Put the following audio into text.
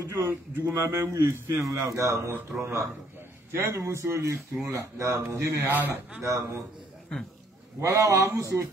Juguma mɛ mun ye fiɲɛ la o. Naamu, tron la. Cɛ ni muso le tron la. Naamu. Jɛnɛya la. Naamu. Wala wa muso.